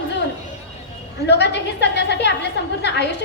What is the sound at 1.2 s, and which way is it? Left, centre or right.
A woman's voice, left.